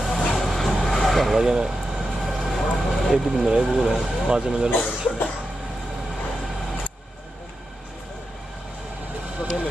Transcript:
Vallahi yine 50 bin lirayı bulur yani. Malzemeleri de var içinde.